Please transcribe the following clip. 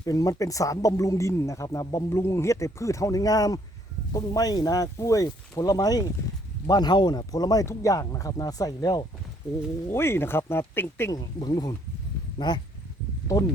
มันเป็นสารบำรุงดินนะครับนะบำรุงเฮ็ดให้พืชเฮาในงาม ต้นไม้นะกล้วยผลไม้บ้านเฮานะผลไม้ทุกอย่างนะครับนะใส่แล้ว โอ้ยนะครับนะเต่งๆเบิ่งนู่น นะ ต้น